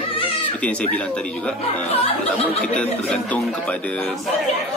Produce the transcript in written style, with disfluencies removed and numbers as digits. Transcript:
Seperti yang saya bilang tadi juga, pertama kita tergantung kepada